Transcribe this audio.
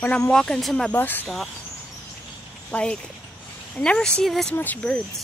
When I'm walking to my bus stop. Like, I never see this much birds.